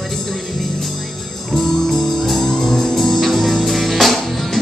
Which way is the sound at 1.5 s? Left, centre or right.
Centre.